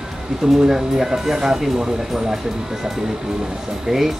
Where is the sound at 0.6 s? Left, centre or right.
Centre.